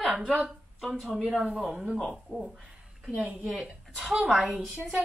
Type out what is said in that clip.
안 좋았던 점이라는 건 없는 것 같고 그냥 이게 처음 아이 신생.